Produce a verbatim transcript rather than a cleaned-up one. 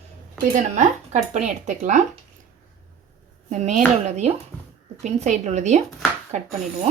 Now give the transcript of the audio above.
இப்போ இதை நம்ம கட் பண்ணி எடுத்துக்கலாம். இந்த மேலே உள்ளதையும் பின் சைடில் உள்ளதையும் கட் பண்ணிடுவோம்.